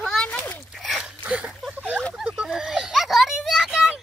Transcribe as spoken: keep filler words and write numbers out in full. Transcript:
એ થોડી.